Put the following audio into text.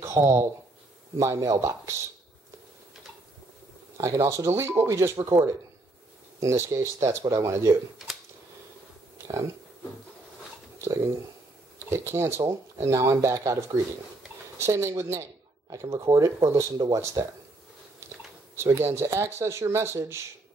Call my mailbox. I can also delete what we just recorded. In this case, that's what I want to do. Okay. So I can hit cancel, and now I'm back out of greeting. Same thing with name. I can record it or listen to what's there. So again, to access your message,